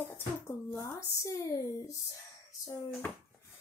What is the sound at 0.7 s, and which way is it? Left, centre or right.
Speech, left.